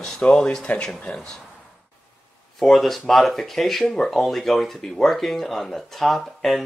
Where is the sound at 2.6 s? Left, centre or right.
Centre.